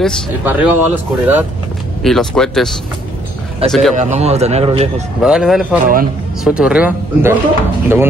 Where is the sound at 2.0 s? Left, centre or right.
Centre.